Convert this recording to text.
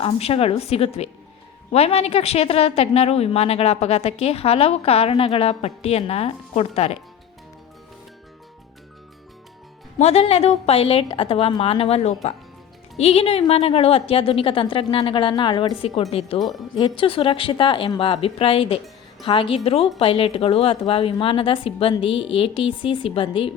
ಅಂಶಗಳು ಸಿಗುತ್ತವೆ. ವೈಮಾನಿಕ ಕ್ಷೇತ್ರದ ತಜ್ಞರು ವಿಮಾನಗಳ ಅಪಘಾತಕ್ಕೆ ಹಲವು ಕಾರಣಗಳ ಪಟ್ಟಿಯನ್ನು ಕೊಡ್ತಾರೆ. ಮೊದಲನೇದು ಪೈಲಟ್ ಅಥವಾ ಮಾನವ ಲೋಪ. ಈಗಿನ ವಿಮಾನಗಳು ಅತ್ಯಾಧುನಿಕ ತಂತ್ರಜ್ಞಾನಗಳನ್ನು ಅಳವಡಿಸಿಕೊಂಡಿದ್ದು ಹೆಚ್ಚು ಸುರಕ್ಷಿತ ಎಂಬ ಅಭಿಪ್ರಾಯ ಇದೆ. ಹಾಗಿದ್ದರೂ ಪೈಲಟ್ಗಳು ಅಥವಾ ವಿಮಾನದ ಸಿಬ್ಬಂದಿ, ATC ಸಿಬ್ಬಂದಿ.